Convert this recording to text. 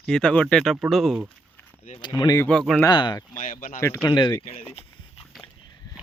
ఈత కొట్టేటప్పుడు మునిగిపోకుండా పెట్టుకుండేది.